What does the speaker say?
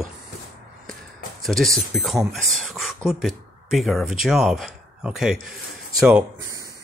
So this has become a good bit bigger of a job. Okay, so.